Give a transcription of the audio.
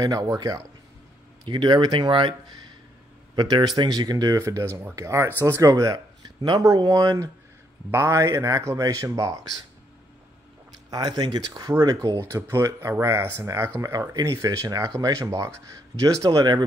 May not work out. You can do everything right, but there's things you can do if it doesn't work out. All right, so let's go over that. Number one, buy an acclimation box. I think it's critical to put a wrasse in or any fish in an acclimation box just to let everybody